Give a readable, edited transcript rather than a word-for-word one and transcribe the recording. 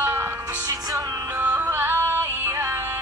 But you don't know why.